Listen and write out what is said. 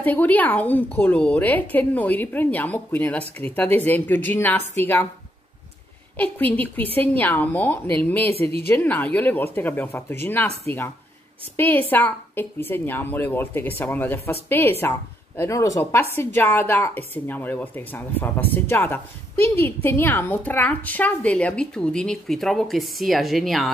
Categoria ha un colore che noi riprendiamo qui nella scritta, ad esempio ginnastica. E quindi qui segniamo nel mese di gennaio le volte che abbiamo fatto ginnastica, spesa, e qui segniamo le volte che siamo andati a fare spesa, non lo so, passeggiata, e segniamo le volte che siamo andati a fare la passeggiata. Quindi teniamo traccia delle abitudini. Qui trovo che sia geniale.